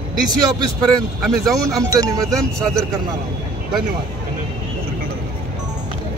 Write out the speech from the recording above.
DC ऑफिसपर्यंत आम्ही जाऊन आमचं निवेदन सादर करणार आहोत. धन्यवाद.